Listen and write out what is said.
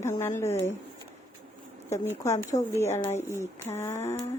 ทั้งนั้นเลย จะมีความโชคดีอะไรอีกคะ?